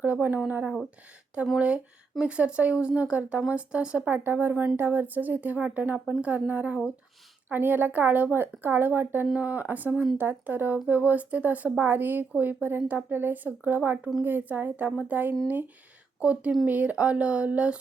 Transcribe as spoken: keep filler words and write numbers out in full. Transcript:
सगळं बनवणार आहोत. त्यामुळे मिक्सरचा यूज न करता मस्त असं पाटा वरवंटावरचंच इथे वाटण आपण करणार आहोत. आणि याला काळं वा काळं वाटण असं म्हणतात. तर व्यवस्थित असं बारीक होईपर्यंत आपल्याला हे सगळं वाटून घ्यायचं आहे. त्यामध्ये आईंनी कोथिंबीर, आलं, लसूण.